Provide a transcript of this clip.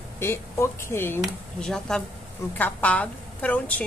E ok, já tá encapado, prontinho.